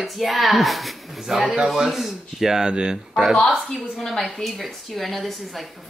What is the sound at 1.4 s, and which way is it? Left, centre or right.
Speech, right.